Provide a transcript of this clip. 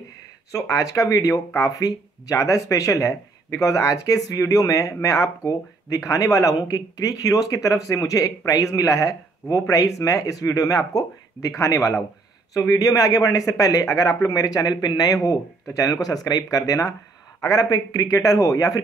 सो आज का वीडियो काफ़ी ज़्यादा स्पेशल है because आज के इस वीडियो में मैं आपको दिखाने वाला हूं कि क्रिक हीरोज़ की तरफ से मुझे एक प्राइज़ मिला है। वो प्राइज़ मैं इस वीडियो में आपको दिखाने वाला हूं। सो वीडियो में आगे बढ़ने से पहले अगर आप लोग मेरे चैनल पर नए हो तो चैनल को सब्सक्राइब कर देना। अगर आप एक क्रिकेटर हो या फिर